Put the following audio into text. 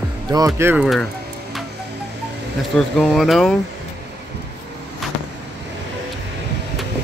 Dark everywhere. That's what's going on.